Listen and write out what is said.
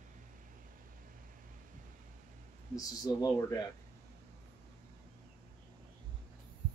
This is the lower deck.